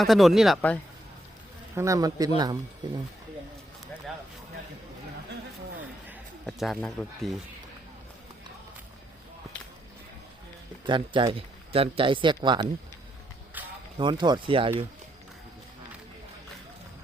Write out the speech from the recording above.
ถนนนี่แหละไป ข้างหน้ามันเป็นหนามเป็นหยัง อาจารย์นักดนตรี อาจารย์ใจ อาจารย์ใจเสียกหวาน นอนถอดเสียอยู่